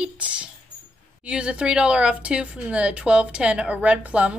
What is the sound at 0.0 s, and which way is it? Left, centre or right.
A woman's voice, right.